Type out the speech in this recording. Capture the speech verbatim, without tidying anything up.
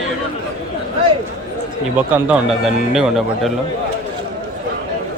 ఈ బొక్క అంతా ఉండదు, దండిగా ఉండే పొట్టేళ్ళు.